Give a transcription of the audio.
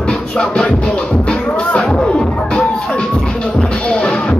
Which I write on, create a recycle. My brain's lit, keeping the light on.